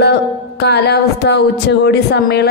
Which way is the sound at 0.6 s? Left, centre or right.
Left.